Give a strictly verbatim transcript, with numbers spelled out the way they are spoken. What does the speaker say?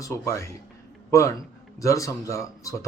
सोपं आहे, पण जर समजा स्वतः.